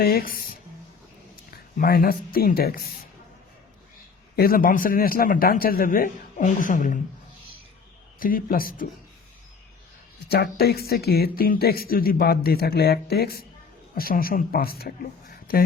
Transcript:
X minus তিনটা x, এটা বাম সাইডে নিয়ে আসলাম, আর ডান সাইডে যাবে অঙ্ক সংকলন 3 + 2। চারটা এক্স থেকে তিনটা এক্স যদি বাদ দিয়ে থাকলে একটা এক্স আর সমান সমান 5 থাকলো। তাই।